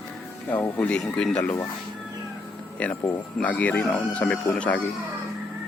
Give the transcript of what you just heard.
Kaya huhulihin ko yung dalawa. Yan na po, nagi rin ako nasa may puno saging.